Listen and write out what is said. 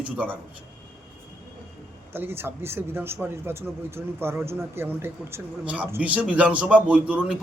পিছু তাড়া করছে। তাহলে কি 26-এর বিধানসভা নির্বাচন বৈতরণী পার হওয়ার জন্য কি এমনটাই করছেন বলে মনে করছেন? 26-এ বিধানসভা বৈতরণী।